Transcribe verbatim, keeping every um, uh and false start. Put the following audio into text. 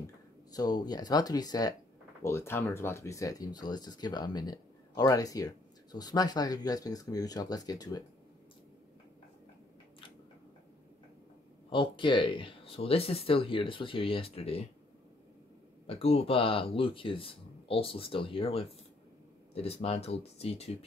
So yeah, it's about to reset. Well, the timer's about to reset, team, so let's just give it a minute. Alright, it's here. So smash like if you guys think it's gonna be a good shop. Let's get to it. Okay, so this is still here. This was here yesterday. Magoba Luke is also still here with the dismantled Z two P.